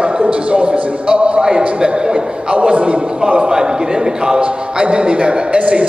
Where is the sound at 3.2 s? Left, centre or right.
Right.